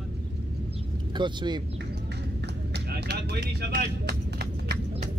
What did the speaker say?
Good sweep. कोई नहीं, शाबाश।